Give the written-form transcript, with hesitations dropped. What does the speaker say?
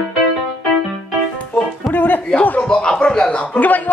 ஓ, ஓடு, ஓடு. அப்புறம் விளையாடலாம். இங்க வா, இங்க.